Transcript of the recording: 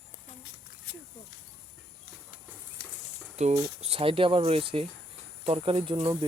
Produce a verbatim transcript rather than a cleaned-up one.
তো সাইডে আবার রয়েছে তরকারির জন্য।